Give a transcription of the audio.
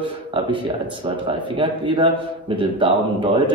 Habe ich hier 1, 2, 3 Fingerglieder. Mit dem Daumen deute